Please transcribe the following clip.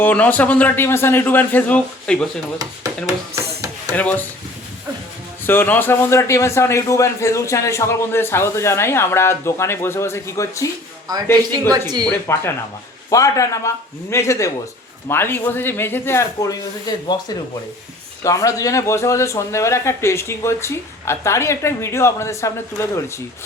তো নমস্কার বন্ধুরা, TMS YouTube and Facebook, এই বস, এনে বস, এনে বস, এনে বস। সো নমস্কার বন্ধুরা, TMS YouTube and Facebook চ্যানেলে সকল বন্ধুদের স্বাগত জানাই। আমরা দোকানে বসে বসে কি করছি? আমরা testing করছি। ওরে পাটা নামা, পাটা নামা, মেঝেতে বস। মালিক বসেছে মেঝেতে আর কর্মী বসেছে বক্সের উপরে। তো আমরা দুজনে বসে বসে সন্ধ্যেবেলা একটা টেস্টিং করছি আর তারই একটা ভিডিও আপনাদের সামনে তুলে ধরছি।